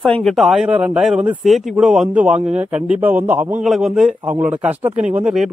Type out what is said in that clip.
விவசாயிங்கிட்ட 1000 2000 வந்து சேர்த்தி கூட வந்து வாங்குங்க. கண்டிப்பா வந்து அவங்களுக்கு வந்து அவங்களோட கஷ்டத்துக்கு நீங்க வந்து ரேட்.